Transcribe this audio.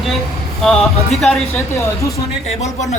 જે અધિકારી છે તે હજુ સુધી ટેબલ પર.